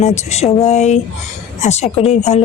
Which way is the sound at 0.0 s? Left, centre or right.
Left.